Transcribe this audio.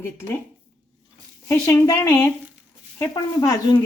घेतले. हे शेंगदाणे आहेत, हे पण मी भाजून.